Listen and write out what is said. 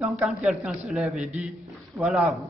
Donc quand quelqu'un se lève et dit, voilà,